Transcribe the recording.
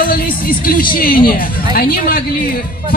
Делались исключения. Они могли.